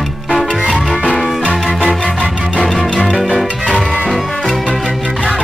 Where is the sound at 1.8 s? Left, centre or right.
Left.